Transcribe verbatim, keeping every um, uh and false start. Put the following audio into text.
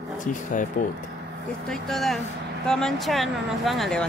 Hija de puta. Que estoy toda, toda manchada, no nos van a levantar.